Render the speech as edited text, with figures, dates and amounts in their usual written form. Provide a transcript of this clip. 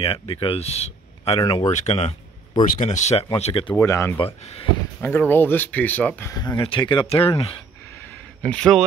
Yet, because I don't know where it's gonna set once I get the wood on, but I'm gonna roll this piece up. I'm gonna take it up there and fill.